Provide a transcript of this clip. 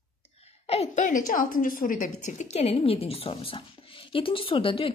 Evet, böylece 6. soruyu da bitirdik. Gelelim 7. sorumuza. 7. soruda diyor